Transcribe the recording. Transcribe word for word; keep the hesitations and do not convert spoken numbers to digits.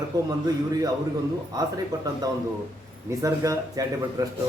ಕರ್ಕೊಂಬಂದು ಇವರಿಗೆ ಅವರಿಗೊಂದು ಆಸರೆ ಕೊಟ್ಟಂಥ ಒಂದು ನಿಸರ್ಗ ಚಾರಿಟೇಬಲ್ ಟ್ರಸ್ಟ್.